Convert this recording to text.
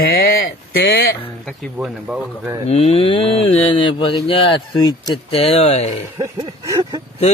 ဖဲတဲ တၢ်ခံဘိန့ၣ်ဘၣ်အိၣ်ဖဲ န့ၣ် ပှၤကညီအသွံၣ်တဲတဲလီၤ.